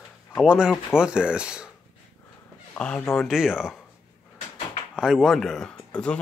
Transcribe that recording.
I wonder who put this. I have no idea. I wonder. Is this